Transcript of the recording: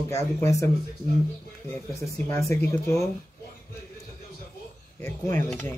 Jogado com essa massa aqui que eu tô... É com ela, gente.